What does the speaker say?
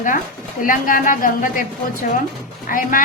Telangana Ganga Teppotsavam.